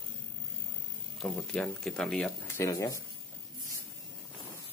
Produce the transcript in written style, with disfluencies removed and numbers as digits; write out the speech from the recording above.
Kemudian kita lihat hasilnya.